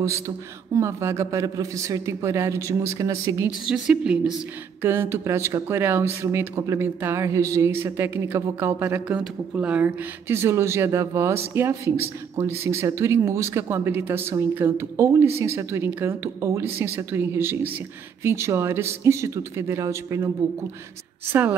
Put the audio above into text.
Agosto, uma vaga para professor temporário de música nas seguintes disciplinas: canto, prática coral, instrumento complementar, regência, técnica vocal para canto popular, fisiologia da voz e afins, com licenciatura em música, com habilitação em canto ou licenciatura em canto ou licenciatura em regência. 20 horas, Instituto Federal de Pernambuco. Sala.